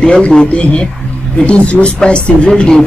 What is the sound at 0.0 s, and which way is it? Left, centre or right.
A man's voice, centre.